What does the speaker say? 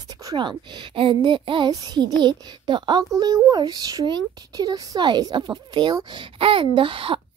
Crumb, and as he did, the ugly world shrank to the size of a field and the